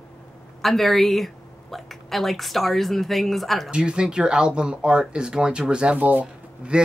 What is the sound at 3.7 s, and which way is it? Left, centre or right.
Speech, centre.